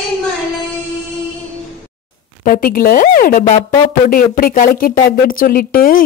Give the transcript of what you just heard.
பாத்தீங்களா நம்ம அப்பா பொண்ணு எப்படி கலக்கிட்டாங்கன்னு சொல்லிட்டு.